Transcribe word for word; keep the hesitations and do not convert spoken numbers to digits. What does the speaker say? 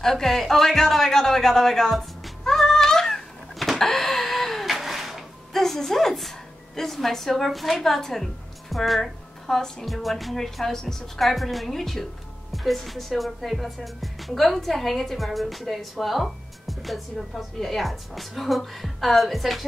Okay, oh my god, oh my god, oh my god, oh my god. Ah! This is it! This is my silver play button for passing the one hundred thousand subscribers on YouTube. This is the silver play button. I'm going to hang it in my room today as well. If that's even possible. Yeah, yeah, it's possible. Um, it's actually